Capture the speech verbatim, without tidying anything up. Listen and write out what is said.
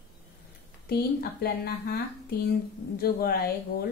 तीन आपल्याला हा तीन जो गोळा आहे गोल.